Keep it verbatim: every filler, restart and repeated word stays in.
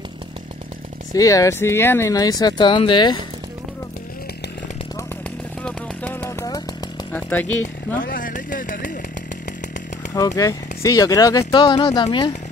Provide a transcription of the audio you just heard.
Sí, a ver si viene y nos dice hasta dónde es. Hasta aquí, ¿no? Ok. Sí, yo creo que es todo, ¿no? También.